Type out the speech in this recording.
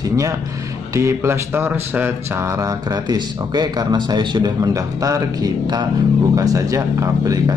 Di Play Store secara gratis. Oke, karena saya sudah mendaftar, kita buka saja aplikasi.